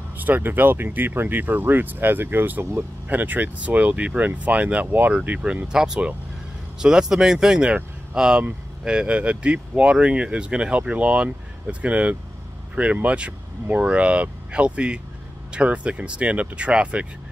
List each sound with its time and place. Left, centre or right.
0.2 s speech: right